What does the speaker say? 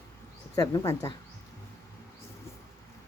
แซ่บๆ นำกันจ้ะ